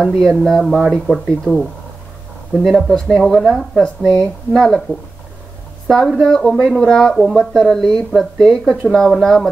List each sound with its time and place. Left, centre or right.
0.0 s speech: centre
1.5 s speech: left
2.5 s speech: centre
3.8 s speech: centre
5.9 s speech: centre